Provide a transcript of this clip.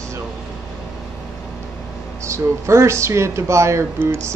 So first we had to buy our boots.